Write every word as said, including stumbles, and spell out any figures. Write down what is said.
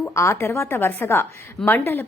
ఆ తర్వాత వరుసగా మండల.